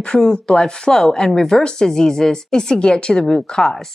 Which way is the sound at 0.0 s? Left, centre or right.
Left.